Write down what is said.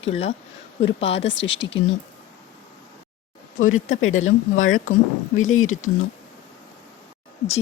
ഒരു പാത സൃഷ്ടിക്കുന്നു. പൊരുത്തപ്പെടലും വഴക്കും വിലയിരുത്തുന്നു.